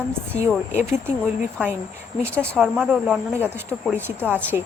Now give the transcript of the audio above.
Sure everything will be fine. Mister শর্মারও লন্ডনে যথেষ্ট পরিচিত আছে।